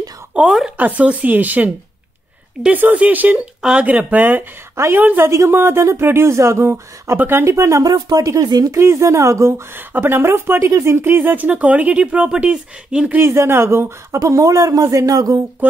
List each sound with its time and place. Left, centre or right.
0.5 s speech: centre
0.7 s speech: right
7.5 s speech: right
7.8 s speech: right
8.7 s speech: right
9.8 s speech: right; by 13.1 s centre
13.2 s speech: right
14.2 s speech: right